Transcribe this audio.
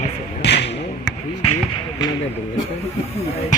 Kena.